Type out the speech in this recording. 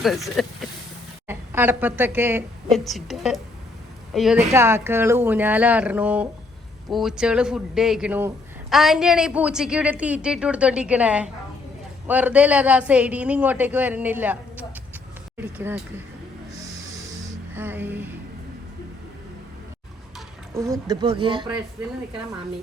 അടപ്പത്തൊക്കെ വെച്ചിട്ട്. അയ്യോ, ഇത് കാക്കകൾ ഊഞ്ഞാലാടണു, പൂച്ചകൾ ഫുഡ് കഴിക്കണു. ആന്റിയാണ് ഈ പൂച്ചയ്ക്ക് ഇവിടെ തീറ്റ ഇട്ട് കൊടുത്തോണ്ടിരിക്കണേ. വെറുതെ അല്ലാതെ ആ സൈഡിൽ നിന്ന് ഇങ്ങോട്ടേക്ക് വരണില്ല. പിടിക്കണാക്ക്. ഹായ്. ഓ, ഇത് പുകയാ.